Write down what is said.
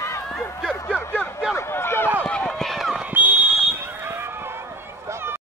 Get him, get him, get him, get him, get him, get him! Stop the.